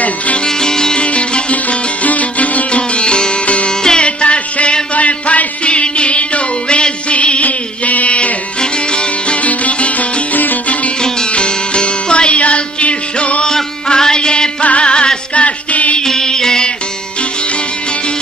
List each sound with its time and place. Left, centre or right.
0.5 s music: left
1.0 s music: left
3.4 s music: left
4.9 s music: left
5.7 s music: left
7.4 s a sound: left
8.5 s music: left
9.4 s music: left
10.3 s music: left
11.0 s music: left
13.8 s music: left
14.6 s music: left
16.0 s music: centre